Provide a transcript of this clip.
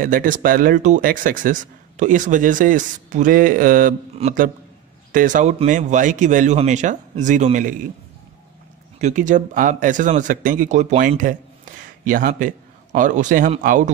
That is parallel to x axis, तो इस वजह से इस पूरे मतलब ट्रेस आउट में y की वैल्यू हमेशा ज़ीरो मिलेगी। क्योंकि जब आप ऐसे समझ सकते हैं कि कोई पॉइंट है यहाँ पे और उसे हम आउट।